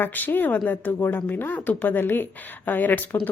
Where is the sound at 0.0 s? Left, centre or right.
Left.